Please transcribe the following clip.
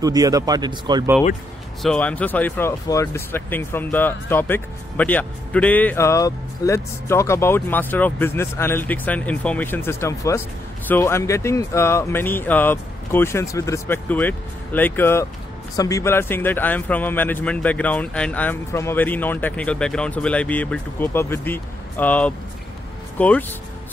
To the other part, it is called Burwood. So I'm so sorry for distracting from the topic, but yeah, today let's talk about Master of Business Analytics and Information System first. So I'm getting many questions with respect to it. Like some people are saying that I am from a management background and I am from a very non-technical background, so will I be able to cope up with the course?